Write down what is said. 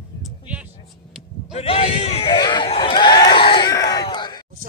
Yes. Good.